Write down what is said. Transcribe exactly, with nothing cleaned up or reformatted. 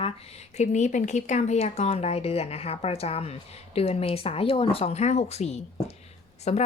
คลิปนี้เป็นคลิปการพยากรณ์รายเดือนนะคะ ประจำเดือนเมษายน สองห้าหกสี่ สำหรับ